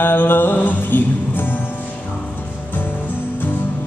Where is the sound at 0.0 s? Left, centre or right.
Left.